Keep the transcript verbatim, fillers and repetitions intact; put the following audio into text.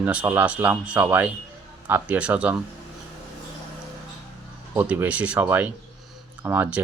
চলে আসলাম সবাই, আত্মীয় স্বজন, প্রতিবেশী সবাই। আমার যে।